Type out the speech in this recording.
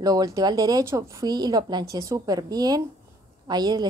Lo volteo al derecho, fui y lo planché súper bien. Ahí el